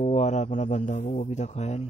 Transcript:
वो आ रहा अपना बंदा, वो अभी तक आया नहीं।